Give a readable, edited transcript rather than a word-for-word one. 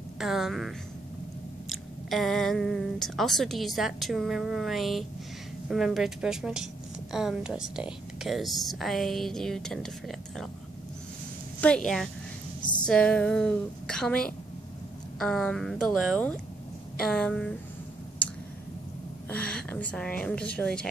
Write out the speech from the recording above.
And also to use that to remember to brush my teeth twice a day, because I do tend to forget that a lot. But yeah, so comment below. I'm sorry, I'm just really tired.